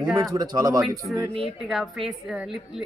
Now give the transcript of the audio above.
Moments కూడా చాలా బాగా ఇచ్చింది. నీట్ గా ఫేస్ లిప్.